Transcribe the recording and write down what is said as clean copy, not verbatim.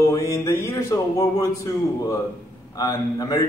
In the years of World War II, an American